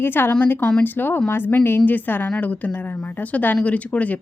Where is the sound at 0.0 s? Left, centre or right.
Left.